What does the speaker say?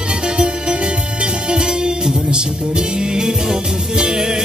Δεν σε κρίνω που.